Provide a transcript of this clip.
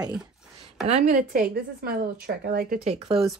And I'm going to take, this is my little trick. I like to take clothes